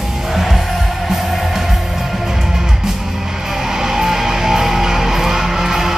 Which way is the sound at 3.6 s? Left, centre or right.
Centre.